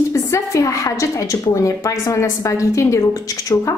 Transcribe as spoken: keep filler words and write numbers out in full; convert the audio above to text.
بزاف فيها حاجات عجبوني. Par exemple أنا سباغيتي نديرو بالتشكتشوكه.